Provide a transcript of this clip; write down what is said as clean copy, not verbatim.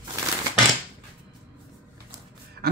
I'm